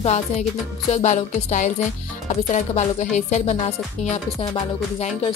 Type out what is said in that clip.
हैं, कितने खूबसूरत बालों के स्टाइल्स हैं। आप इस तरह के बालों का हेयर स्टाइल बना सकती हैं, आप इस तरह बालों को डिज़ाइन कर।